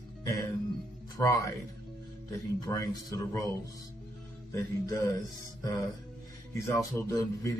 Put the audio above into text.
And pride that he brings to the roles that he does. He's also done videos.